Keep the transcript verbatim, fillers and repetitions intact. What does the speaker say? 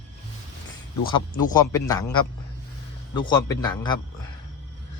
ดูครับ ดูความเป็นหนังครับ ดูความเป็นหนังครับ